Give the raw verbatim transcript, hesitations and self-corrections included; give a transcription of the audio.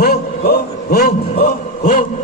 Ho, ho, ho, ho.